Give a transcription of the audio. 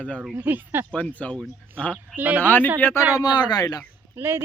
हजार रुपये 55. हा, लय आणि येता का दिवसाचं काढता. मागायला? लय.